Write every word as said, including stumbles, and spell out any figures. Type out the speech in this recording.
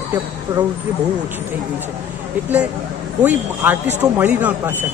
પ્રવૃત્તિ બહુ ઓછી થઈ ગઈ છે, એટલે કોઈ આર્ટિસ્ટો મળી નહોતા શકતા.